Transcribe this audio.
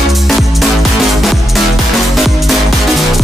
(no speech)